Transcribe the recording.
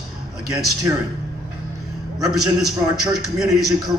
against tyranny. Representatives from our church communities in Korea.